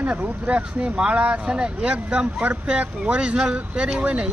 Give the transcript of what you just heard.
રુદ્રાક્ષની માળા છે ને એકદમ પરફેક્ટ ઓરિજિનલ પહેરી હોય ને.